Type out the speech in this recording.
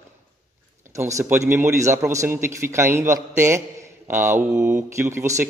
Então você pode memorizar para você não ter que ficar indo até o quilo que você